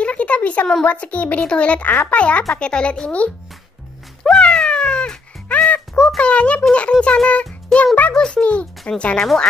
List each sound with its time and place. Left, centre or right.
0.0 s a sound: left
0.8 s a child's voice: left
4.2 s cat: centre
5.9 s a child's voice: centre